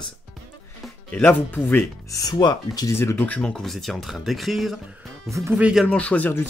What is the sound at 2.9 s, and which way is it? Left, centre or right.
Speech, left.